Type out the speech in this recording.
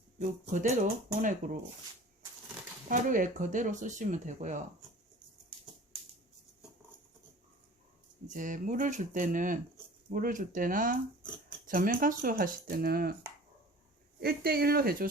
요 그대로 원액으로 발효액 그대로 쓰시면 되고요. 이제 물을 줄 때나 전면 관수 하실 때는 1대1로.